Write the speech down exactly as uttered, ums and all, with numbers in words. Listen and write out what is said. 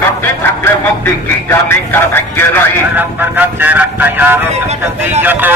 ভক্তি থাকলে মুক্তি কি জানি কার ভাগ্যে রয়। রাস্তার কাছে রাস্তায় আরো।